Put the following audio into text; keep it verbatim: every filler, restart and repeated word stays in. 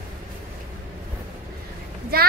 যা।